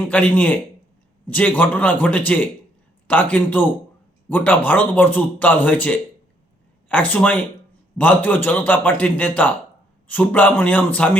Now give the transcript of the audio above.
কেলেঙ্কারি নিয়ে যে ঘটনা ঘটেছে তা কিন্তু গোটা ভারতবর্ষ উত্তাল হয়েছে। একসময় ভারতীয় জনতা পার্টির নেতা সুব্রমণিয়াম স্বামী।